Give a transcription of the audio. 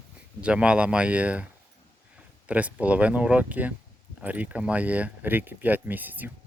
Джамала має 3,5 роки, а Ріка має рік і 5 місяців.